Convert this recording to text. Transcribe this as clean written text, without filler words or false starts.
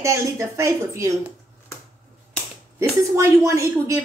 That leap of faith with you. This is one you want to equal give.